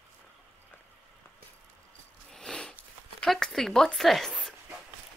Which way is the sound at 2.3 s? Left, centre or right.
Centre.